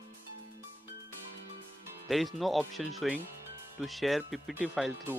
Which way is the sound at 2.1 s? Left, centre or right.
Centre.